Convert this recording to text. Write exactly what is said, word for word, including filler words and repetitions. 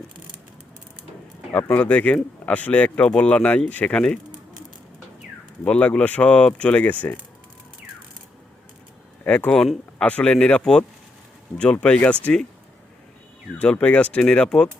আপনারা দেখেন, আসলে একটাও বল্লা নাই সেখানে, বল্লাগুলো সব চলে গেছে। এখন আসলে নিরাপদ জলপাই গাছটি, জলপাই গাছটি নিরাপদ।